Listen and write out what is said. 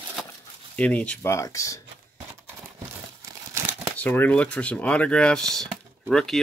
in each box. So we're going to look for some autographs, rookie